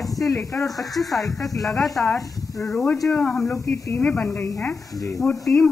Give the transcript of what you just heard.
से लेकर और 25 तारीख तक लगातार रोज हम लोग की टीमें बन गई हैं। वो टीम।